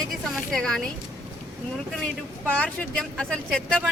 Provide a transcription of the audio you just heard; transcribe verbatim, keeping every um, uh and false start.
సమస్య కానీ, మురుగునీరు, పారిశుద్ధ్యం, అసలు చెత్త.